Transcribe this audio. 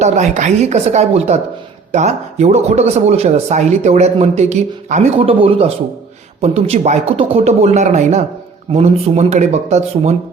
नाही, काहीही कसं काय बोलतात, एवढं खोटं कसं बोलू शकतात? सायली तेवढ्यात म्हणते की आम्ही खोटं बोलत असू, पण तुमची बायको तो खोटं बोलणार नाही ना. म्हणून सुमनकडे बघतात. सुमन.